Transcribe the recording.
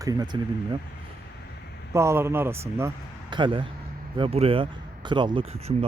Kıymetini bilmiyor. Dağların arasında kale ve buraya krallık hükümdar.